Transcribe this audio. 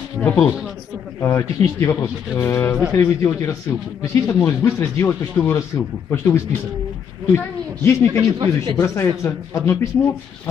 Вопрос. Технический вопрос. Вы сказали, вы сделаете рассылку. То есть есть возможность быстро сделать почтовую рассылку, почтовый список? То есть есть механизм следующий. Бросается одно письмо,